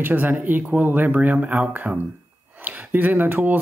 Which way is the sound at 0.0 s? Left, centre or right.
Right.